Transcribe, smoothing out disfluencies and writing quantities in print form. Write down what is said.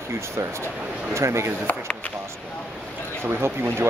Huge thirst. We're trying to make it as efficient as possible. So we hope you enjoy.